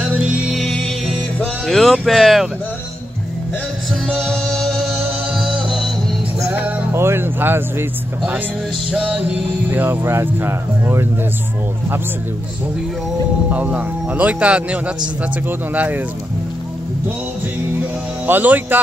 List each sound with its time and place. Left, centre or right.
0.1 s music: centre
0.5 s music: centre
1.7 s speech: centre
4.2 s music: centre
5.3 s music: centre
6.5 s music: right
6.9 s speech: right
8.9 s music: centre
9.7 s speech: right
13.5 s speech: right
18.2 s speech: right